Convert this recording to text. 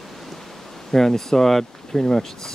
Around this side, pretty much it's